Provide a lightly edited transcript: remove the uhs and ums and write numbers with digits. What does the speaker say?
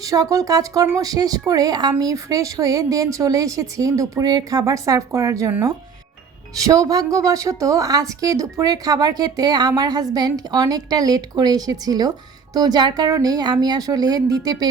সকল কাজকর্ম শেষ করে আমি ফ্রেশ হয়ে দেন চলে এসেছি দুপুরের খাবার সার্ভ করার জন্য। সৌভাগ্যবশত আজকে দুপুরের খাবার খেতে আমার হাজব্যান্ড অনেকটা লেট করে এসেছিল, তো যার কারণে আমি আসলে দিতে।